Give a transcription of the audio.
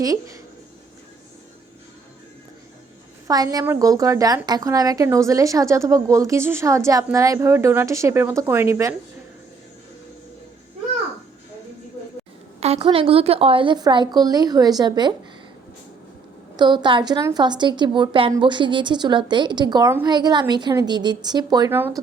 Finally আমার গোল করা ডান। এখন আমি একটা নোজেলের সাহায্যে অথবা গোল কিছুর সাহায্যে আপনারা এভাবে ডোনাটের শেপের মতো করে নেবেন। এখন এগুলোকে অয়েলে ফ্রাই করলেই হয়ে যাবে। তো তার জন্য আমি ফার্স্টে একটি প্যান বসিয়ে দিয়েছি চুলাতে। এটি গরম হয়ে গেলে আমি এখানে দিয়ে দিচ্ছি পরিমাণ মতো।